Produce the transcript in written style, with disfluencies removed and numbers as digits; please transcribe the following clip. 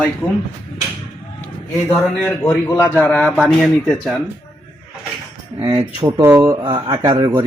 আলাইকুম। এই ধরনের ঘড়িগুলা যারা বানিয়ে নিতে চান, ছোট আকারের ঘড়ি।